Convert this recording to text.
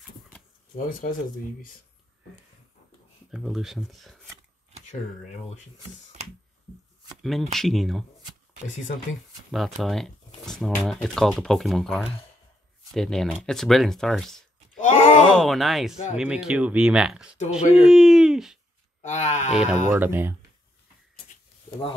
Evolving Skies has the Eevees. Evolutions. Sure, evolutions. Minccino. I see something. That's alright. It's not. It's called the Pokemon card. It's Brilliant Stars. Oh, nice. Mimikyu VMAX. Double Sheesh. Ah. Ain't a word, man.